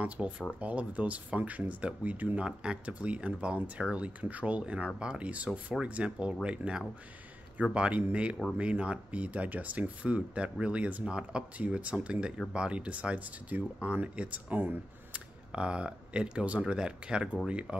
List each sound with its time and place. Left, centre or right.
0.0 s speech: right
2.4 s speech: centre